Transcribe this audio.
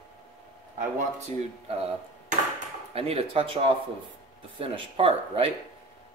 I need a touch off of the finished part, right?